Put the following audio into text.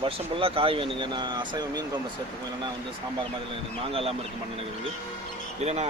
வருஷம் ஃபுல்லாக காய் வேணுங்க. நான் அசைவ மீன் குழம்பு சேர்த்துக்குவோம், இல்லைன்னா வந்து சாம்பார் மாதிரி இல்லை, எனக்கு மாங்காய் இல்லாமல் இருக்க மாட்டேன்னு நினைக்கிறீங்க. இல்லைன்னா.